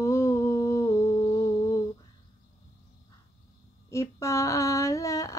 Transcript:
Ipaalaala.